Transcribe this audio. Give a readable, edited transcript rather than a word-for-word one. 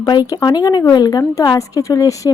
সবাইকে অনেক অনেক welcome. তো আজকে চলে এসেছি।